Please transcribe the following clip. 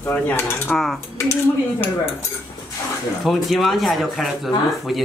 多少年了？啊。你没给你这边？从解放前就开始做我父亲。